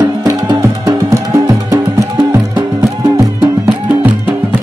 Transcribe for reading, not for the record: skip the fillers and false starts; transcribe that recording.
(no speech)